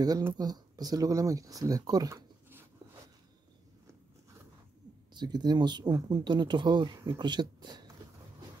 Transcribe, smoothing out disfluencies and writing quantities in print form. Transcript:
Pegarlo para hacerlo con la máquina, se les corre. Así que tenemos un punto a nuestro favor, el crochet.